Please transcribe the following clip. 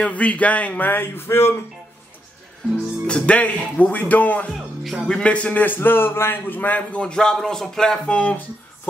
DMV gang, man. You feel me? Today, what we doing, we mixing this love language, man. We gonna drop it on some platforms for